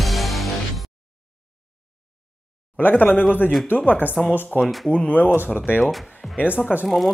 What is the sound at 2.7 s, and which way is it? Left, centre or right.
Speech, left.